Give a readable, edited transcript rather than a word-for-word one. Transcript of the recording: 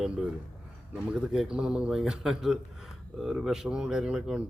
രണ്ടുപേരും. നമുക്കിത് കേൾക്കുമ്പോൾ നമുക്ക് ഭയങ്കരമായിട്ട് ഒരു വിഷമവും കാര്യങ്ങളൊക്കെ ഉണ്ട്.